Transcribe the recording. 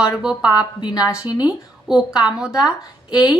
সর্বপাপ বিনাশিনী ও কামদা এই।